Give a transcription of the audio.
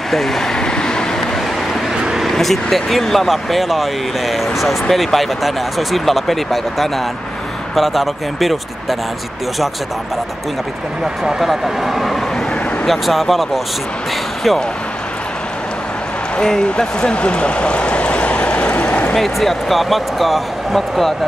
Ja sitten illalla pelailee. Se olisi pelipäivä tänään. Se olisi illalla pelipäivä tänään. Pelataan oikein pirusti tänään sitten, jos jaksetaan pelata. Kuinka pitkään jaksaa pelata ja jaksaa valvoa sitten. Joo. Ei tässä sen kummempaa. Meitsi jatkaa matkaa.